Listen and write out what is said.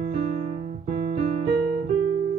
(no speech)